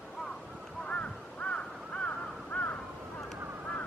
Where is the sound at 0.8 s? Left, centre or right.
Left.